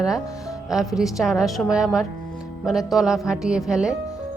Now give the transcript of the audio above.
ফ্রিজটা আনার সময় আমার মানে তলা ফাটিয়ে ফেলে।